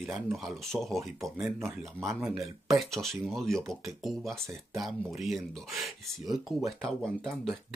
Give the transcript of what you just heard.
Mirarnos a los ojos y ponernos la mano en el pecho sin odio, porque Cuba se está muriendo. Y si hoy Cuba está aguantando es